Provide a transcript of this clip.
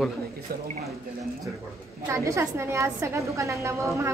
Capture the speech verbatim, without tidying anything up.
की सर्व महाविद्यालयांना राज्य शासनाने आज सगळ्या दुकानांना व महा.